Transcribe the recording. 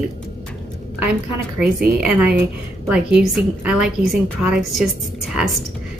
I'm kind of crazy and I like using products just to test.